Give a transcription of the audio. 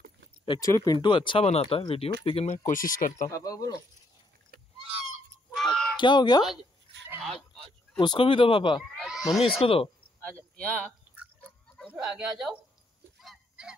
Actually Pintu अच्छा बनाता है वीडियो, लेकिन मैं कोशिश करता हूँ। पापा बोलो। क्या हो गया? उसको भी दो पापा, मम्मी इसको दो। यहाँ थोड़ा आगे आ जाओ।